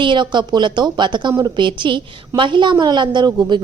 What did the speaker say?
తీరొక్క పూలతో బతుకమ్మను పేర్చి మహిళామణులందరూ.